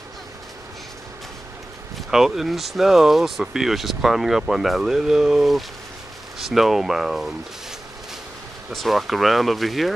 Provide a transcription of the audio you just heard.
Out in the snow, Sophia was just climbing up on that little snow mound. Let's walk around over here.